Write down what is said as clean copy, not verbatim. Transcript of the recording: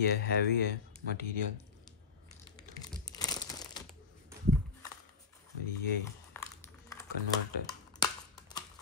ये हैवी है मटेरियल। और ये कन्वर्टर।